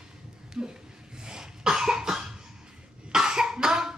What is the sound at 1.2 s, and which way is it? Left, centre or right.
Cough, centre.